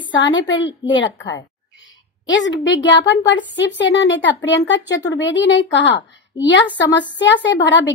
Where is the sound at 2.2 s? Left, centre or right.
Left.